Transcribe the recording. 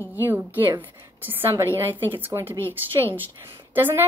you give to somebody, and I think it's going to be exchanged. Doesn't